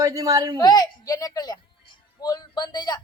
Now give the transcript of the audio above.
મારી હું. એ ઘેર નીકળ લ્યા. બોલ બંધ થઈ જા.